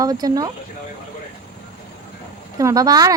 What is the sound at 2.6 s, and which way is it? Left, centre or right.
Speech, centre.